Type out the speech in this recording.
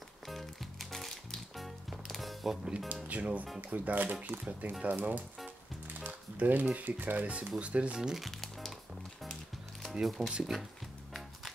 Vou abrir de novo com cuidado aqui para tentar não danificar esse boosterzinho. E eu consegui.